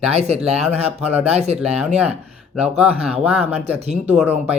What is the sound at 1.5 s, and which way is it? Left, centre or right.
Speech, centre.